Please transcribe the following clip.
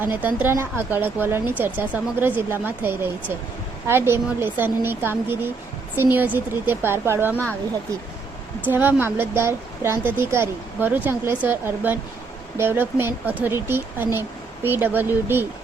અને તંત્રના આ કડક વલણની ચર્ચા સમગ્ર જિલ્લામાં થઈ રહી છે. આ ડેમોલેશનની કામગીરી સુનિયોજિત રીતે પાર પાડવામાં આવી હતી, જેમાં મામલતદાર, પ્રાંત અધિકારી, Bharuch Ankleshwar urban development authority અને પીડબ્લ્યુડી.